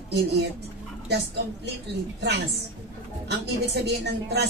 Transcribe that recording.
In it. Just completely trust. Ang ibig sabihin ng trust